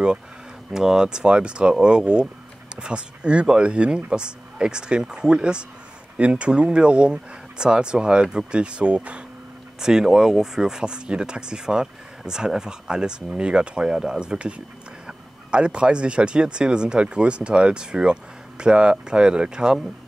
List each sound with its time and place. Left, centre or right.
0.7 s speech: centre
9.8 s speech: centre